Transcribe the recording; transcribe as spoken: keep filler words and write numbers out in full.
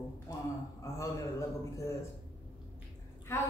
On a whole nother level because how